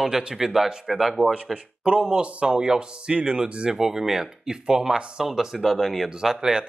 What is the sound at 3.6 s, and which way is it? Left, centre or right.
Speech, centre.